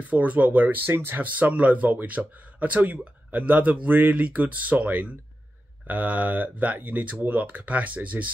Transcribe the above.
Before as well, where it seemed to have some low voltage stuff. I'll tell you another really good sign that you need to warm up capacitors is.